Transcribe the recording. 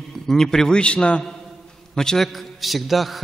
Непривычно, но человек всегда.